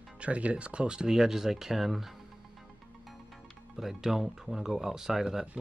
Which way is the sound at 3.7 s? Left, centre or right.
Centre.